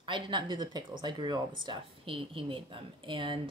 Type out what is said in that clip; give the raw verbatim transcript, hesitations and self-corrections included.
I did not do the pickles. I grew all the stuff. He, he made them. And